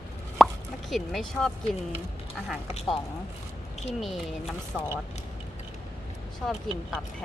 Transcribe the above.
มะขินไม่ชอบกินอาหารกระป๋องที่มีน้ำซอส ชอบกินตับแผ่